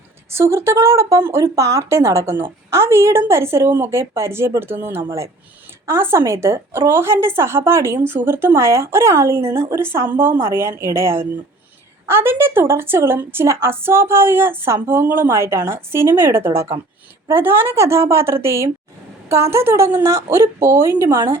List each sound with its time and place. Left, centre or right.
0.3 s a woman's voice: right